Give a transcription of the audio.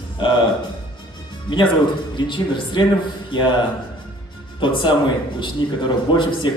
Меня зовут Ринчин Сренов, я тот самый ученик, который больше всех.